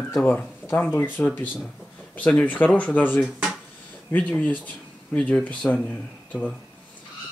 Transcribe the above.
Товар. Там будет все описано. Описание очень хорошее, даже видео есть, видео описание этого.